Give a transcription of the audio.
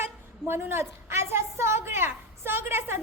म्हणूनच आज ह्या सगळ्या सगळ्या.